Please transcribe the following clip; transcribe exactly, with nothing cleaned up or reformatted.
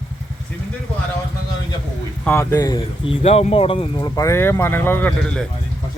Cement ഒരു പാലാവർഷം കഴിഞ്ഞാൽ പോയി. അതെ, ഇതാവുമ്പോൾ അവിടെ നിന്നോളൂ. പഴയ മനകളൊക്കെ കണ്ടിട്ടില്ലേ? പക്ഷെ.